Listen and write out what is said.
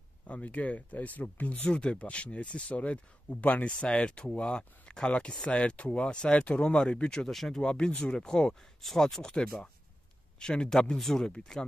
ამიგე? და ის რო ბინძურდება, იცი სწორედ უბანი საერთოა, ქალაქი საერთოა, საერთო რომ არის ბიჭო და შენ თუ აბინძურებ, ხო, სხვა წუხდება შენი დაბინძურებით.